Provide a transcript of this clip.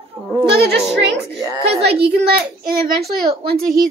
Look, it just shrinks. Because like you can let, and eventually once it heats.